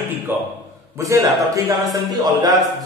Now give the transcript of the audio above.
ପିକ। ବୁଝିହେଲା ତ? ଠିକ ଆମେ ସେମିତି ଅଲଗା।